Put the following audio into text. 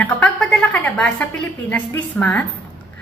Nakapagpadala ka na ba sa Pilipinas this month?